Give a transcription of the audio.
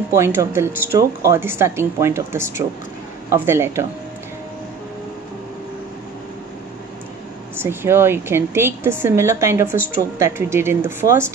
Point of the stroke or the starting point of the stroke of the letter. So here you can take the similar kind of a stroke that we did in the first